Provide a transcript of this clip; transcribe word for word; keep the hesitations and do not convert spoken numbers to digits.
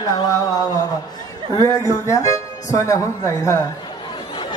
वा वा वा वा, वेळ घेऊ द्या, सोन्या होऊन जाईल. हा.